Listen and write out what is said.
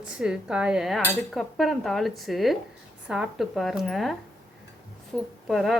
வச்சு காயை அதுக்கப்புறம் தாளித்து சாப்பிட்டு பாருங்கள், சூப்பராக.